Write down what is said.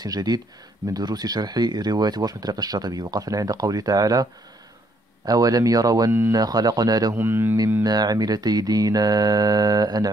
جديد من دروس شرح رواية ورش من طريق الشاطبي. وقفنا عند قوله تعالى: أولم يروا أنا خلقنا لهم مما عملت أيدينا.